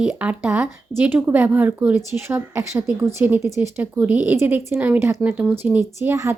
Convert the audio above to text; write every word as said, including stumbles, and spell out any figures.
আটা যেটুকু ব্যবহার করেছি সব একসাথে গুছিয়ে নিতে চেষ্টা করি। এই যে দেখছেন আমি ঢাকনাটা মুছে নিচ্ছি, হাত।